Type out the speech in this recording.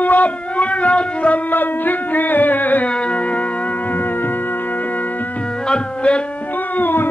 اپݨا سمجھ کے اتے توں